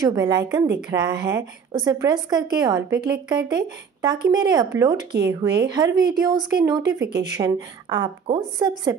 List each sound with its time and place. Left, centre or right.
0.0 s a woman's voice: centre